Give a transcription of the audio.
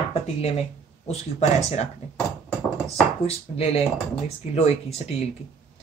पतीले में, उसके ऊपर ऐसे रख दें। सब कुछ ले लें इसकी लोहे की, स्टील की।